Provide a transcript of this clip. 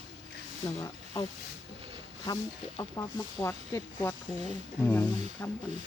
แล้วก็เอาทำ เอาปั๊บมากวาดเก็ดกวาดถู มันทำกัน